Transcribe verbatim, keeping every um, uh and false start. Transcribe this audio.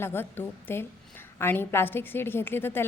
लागत तूप, तेल. आणि प्लास्टिक सीट घेतली तर त्याला.